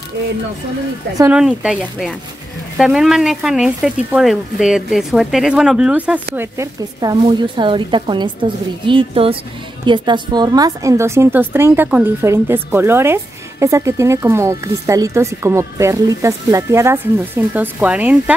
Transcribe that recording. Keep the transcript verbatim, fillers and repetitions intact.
Eh, no, son unitalla. Son unitalla, vean. También manejan este tipo de, de, de suéteres, bueno, blusa suéter, que está muy usado ahorita con estos brillitos y estas formas, en doscientos treinta con diferentes colores. Esa que tiene como cristalitos y como perlitas plateadas en doscientos cuarenta.